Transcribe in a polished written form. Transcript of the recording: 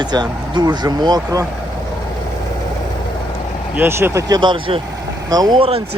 Дуже мокро. Я ще таке навіть на оранці.